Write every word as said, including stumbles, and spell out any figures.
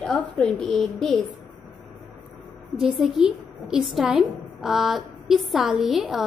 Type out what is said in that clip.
Of twenty eight days. जैसे कि इस टाइम इस साल ये।